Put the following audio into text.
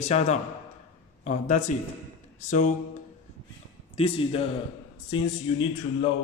Shut down. That's it. So this is the things you need to know.